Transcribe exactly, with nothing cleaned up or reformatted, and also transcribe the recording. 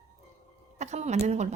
딱 한 번 만드는 걸로.